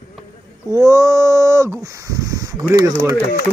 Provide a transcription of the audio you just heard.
ও ঘুরে গেছে বলটা।